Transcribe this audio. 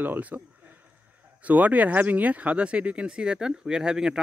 Also. So what we are having here, other side you can see that one, we are having a